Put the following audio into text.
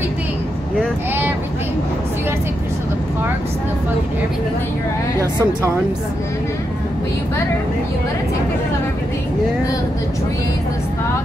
Everything. Yeah. Everything. So you gotta take pictures of the parks, the fucking everything that you're at. Yeah, sometimes. But you better take pictures of everything. Yeah. The trees, the stock.